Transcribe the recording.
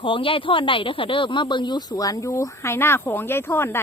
ของยายท่อนได้เด้อค่ะเด้อมาเบิ่งอยู่สวนอยู่ไฮ่นาของยายท่อนได้